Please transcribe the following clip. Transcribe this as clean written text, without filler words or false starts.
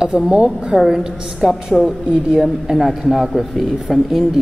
Of a more current sculptural idiom and iconography from India.